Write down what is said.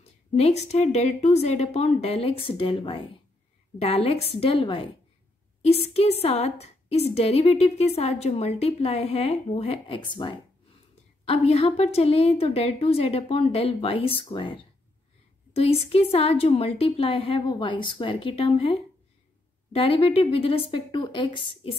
Next है del two z upon del x del y, del x del y, इसके साथ इस derivative के साथ जो मल्टीप्लाई है वो है एक्स वाई। अब यहाँ पर चलें तो del two z upon del y square, तो इसके साथ जो मल्टीप्लाई है वो वाई स्क्वायर की टर्म है। Derivative with respect to x.